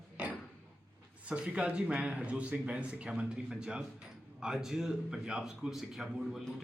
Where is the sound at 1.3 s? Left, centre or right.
Centre.